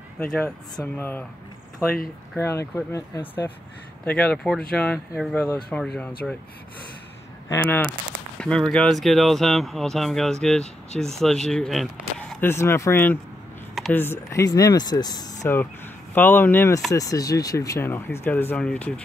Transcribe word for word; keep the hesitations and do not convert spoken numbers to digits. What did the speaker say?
They got some uh, playground equipment and stuff. They got a Porta-John. Everybody loves Porta-Johns, right? And uh, remember, God is good all the time. All the time, God is good. Jesus loves you. And this is my friend. His he's Nemesis. So follow Nemesis's YouTube channel. He's got his own YouTube channel.